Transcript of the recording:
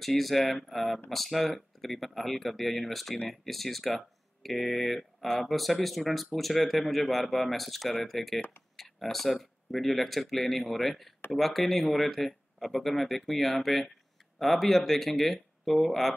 चीज़ है, मसला तकरीबन हल कर दिया यूनिवर्सिटी ने इस चीज़ का कि आप सभी स्टूडेंट्स पूछ रहे थे, मुझे बार बार मैसेज कर रहे थे कि sir video lecture play नहीं हो रहे, तो वाकई नहीं हो रहे थे। अब अगर मैं देखूँ यहाँ पे, आप भी अब देखेंगे तो आप।